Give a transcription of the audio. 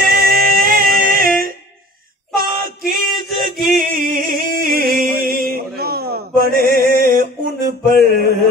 पाकीज़गी पड़े उन पर।